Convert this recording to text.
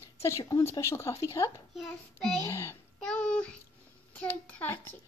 Is that your own special coffee cup? Yes, but Yeah. don't touch it.